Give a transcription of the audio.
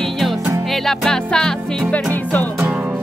Niños en la plaza sin permiso.